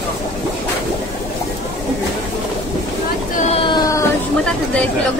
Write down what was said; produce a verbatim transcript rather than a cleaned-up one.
Luat uh, jumătate de kilogram.